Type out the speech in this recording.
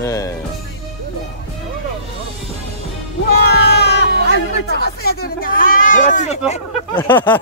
네. 우와, 아, 이걸 찍었어야 되는데. 내가 찍었어.